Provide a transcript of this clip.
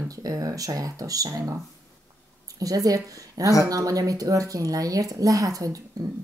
Sajátossága. És ezért én azt gondolom, hogy amit Örkény leírt, lehet, hogy